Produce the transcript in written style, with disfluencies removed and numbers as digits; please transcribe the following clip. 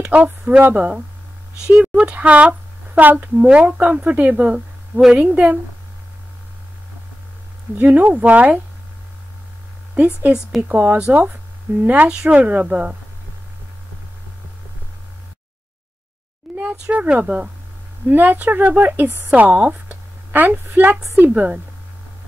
Of rubber, she would have felt more comfortable wearing them. You know why? This is because of natural rubber. Natural rubber. Natural rubber is soft and flexible.